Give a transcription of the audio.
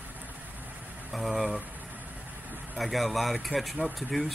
I got a lot of catching up to do,